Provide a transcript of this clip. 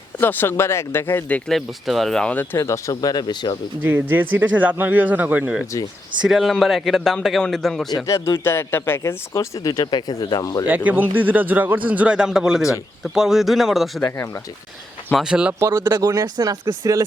দর্শক ভাইরা এক দেখায় দেখলেই বুঝতে পারবে, আমাদের থেকে দর্শক ভাইরা বেশি হবে। জি, যে সিটে সে জাতমান বিবেচনা করে নেবে। জি। সিরিয়াল নাম্বার 1, এটার দামটা কেমন নির্ধারণ করছেন? এটা দুইটার একটা প্যাকেজ করছি, দুইটার প্যাকেজের দাম বলে 1 এবং 2 দুটো জোড়া করছেন, জোড়ায় দামটা বলে দিবেন। তো পরবর্তী 2 নম্বর দর্শক দেখাই আমরা। মাশাআল্লাহ, পরবর্তীটা গণে আসছেন আজকে সিরিয়ালের।